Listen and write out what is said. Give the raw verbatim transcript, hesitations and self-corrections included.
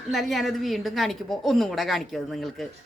എന്നാലും ഞാനത് വീണ്ടും കാണിക്കുമ്പോൾ ഒന്നും കൂടെ കാണിക്കും അത് നിങ്ങൾക്ക്.